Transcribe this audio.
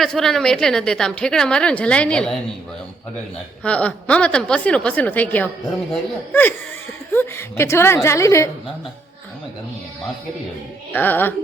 છોરાને અમે એટલે નથી દેતા, આમ ઠેકડા મારે ને જલાય નહીં ને. જલાય નહીં ભાઈ, આમ ફગાવી નાખે. હા, મામા, તમે પસીનો પસીનો થઈ ગયા હો. ગરમી થાય રહી. કે છોરાને ચાલીને? ના ના, અમે ગરમી માં કેટલી જલ્દી. હા.